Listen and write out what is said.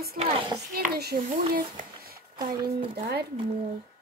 И следующий будет календарь мой.